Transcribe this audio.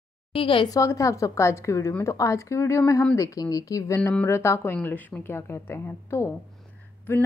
ठीक है, स्वागत है आप सबका आज की वीडियो में। तो आज की वीडियो में हम देखेंगे कि विनम्रता को इंग्लिश में क्या कहते हैं। तो।